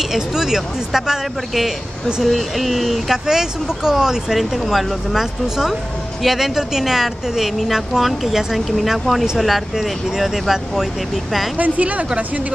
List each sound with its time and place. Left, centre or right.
0.0 s speech: centre
11.5 s speech: right